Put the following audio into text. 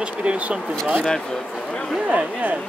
Must be doing something right. Good advert for it. Yeah.